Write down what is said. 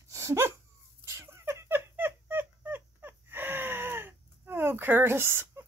Oh, Curtis.